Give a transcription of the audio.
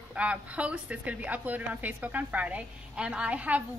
Post. It's going to be uploaded on Facebook on Friday, and I have